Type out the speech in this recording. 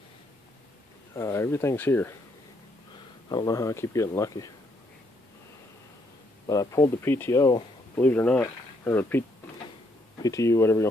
Everything's here. I don't know how I keep getting lucky. But I pulled the PTO, believe it or not, or PTU, whatever you